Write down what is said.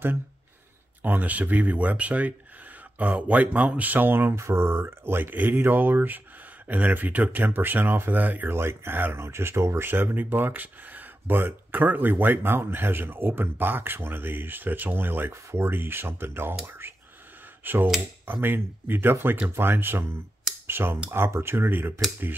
On the Civivi website. White Mountain's selling them for like $80. And then if you took 10% off of that, you're like, I don't know, just over 70 bucks. But currently White Mountain has an open box one of these that's only like 40 something dollars. So, I mean, you definitely can find some opportunity to pick these.